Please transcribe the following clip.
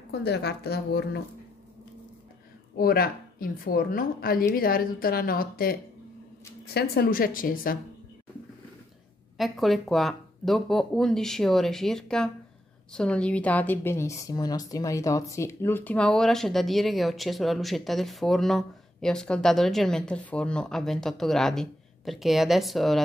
Con della carta da forno. Ora in forno a lievitare tutta la notte senza luce accesa. Eccole qua, dopo 11 ore circa sono lievitati benissimo i nostri maritozzi. L'ultima ora c'è da dire che ho acceso la lucetta del forno e ho scaldato leggermente il forno a 28 gradi, perché adesso la